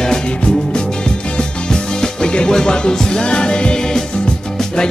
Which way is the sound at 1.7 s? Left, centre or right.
Centre.